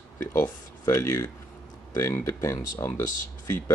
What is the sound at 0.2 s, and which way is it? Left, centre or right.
Speech, left.